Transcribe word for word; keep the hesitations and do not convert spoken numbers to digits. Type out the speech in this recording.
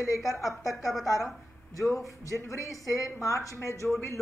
लेकर अब तक का बता रहा हूँ, जो जनवरी से मार्च में जो भी।